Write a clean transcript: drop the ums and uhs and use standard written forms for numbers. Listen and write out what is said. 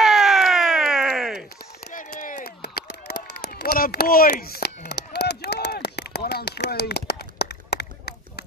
Yes! Get in! What a boys! Well done, George! 1 on 3.